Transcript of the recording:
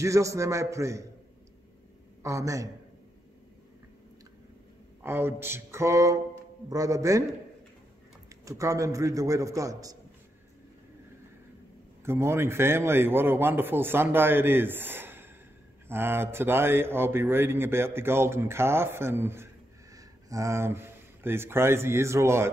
Jesus' name I pray. Amen. I would call Brother Ben to come and read the Word of God. Good morning, family. What a wonderful Sunday it is. Today I'll be reading about the golden calf and these crazy Israelites.